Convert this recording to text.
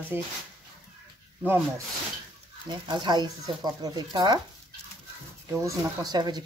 Fazer no almoço, né? As raízes eu vou aproveitar. Eu uso na conserva de